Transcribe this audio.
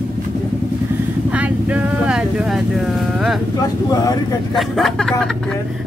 Aduh, aduh, aduh. Kelas 2 hari gak dikasih makan, guys.